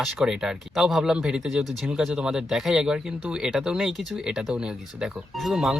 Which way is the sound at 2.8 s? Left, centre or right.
Centre.